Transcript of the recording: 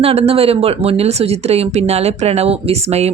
നടന്നു വരുമ്പോൾ മുന്നിൽ സുചിത്രയും പിന്നാലെ പ്രണവും വിസ്മയും.